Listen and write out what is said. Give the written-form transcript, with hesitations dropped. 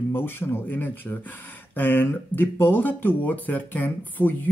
Emotional energy. And the build up towards that can, for